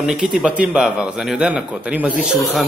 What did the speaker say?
ניקיתי בתים בעבר, אז אני יודע לנקות. אני מזיז שולחן.